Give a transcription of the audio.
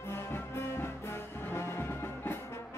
(no speech)